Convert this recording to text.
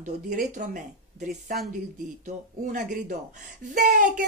Di retro a me, drizzando il dito, una gridò: «Ve che